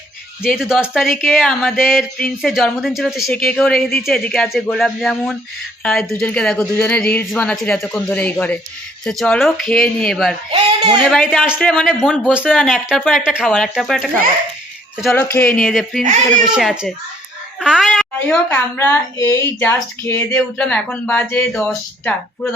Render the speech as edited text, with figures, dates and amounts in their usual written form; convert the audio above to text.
যেহেতু 10 তারিখে আমাদের প্রিন্সের জন্মদিন ছিল, তো সে কেকেও রেখে দিয়েছে। এদিকে আছে গোলাপ জামুন, আর দুজনকে দেখো, দুজনে রিলস বানাচ্ছিল এতক্ষণ ধরে এই ঘরে। তো চলো খেয়ে নিয়ে এবার। বোনের বাড়িতে আসলে মানে বোন বসতে দেয় না, একটার পর একটা খাবার, একটার পর একটা খাবার। তো চলো খেয়ে নিয়ে, যে প্রিন্স এখানে বসে আছে। আয়। যাই হোক, আমরা এই জাস্ট খেয়ে দিয়ে উঠলাম, এখন বাজে 10টা পুরো।